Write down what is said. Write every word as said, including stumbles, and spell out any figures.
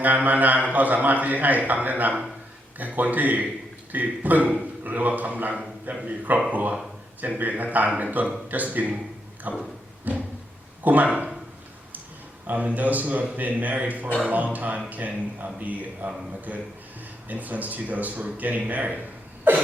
งานมานานก็สามารถที่ให้คำแนะนำแก่คนที่ที่เพิ่งหรือว่ากำลังจะมีครอบครัว เช่นเบนนาตานเป็นต้นจัสตินครับ คู่หมั้น Um, and those who have been married for a long time can uh, be um, a good influence to those who are getting married.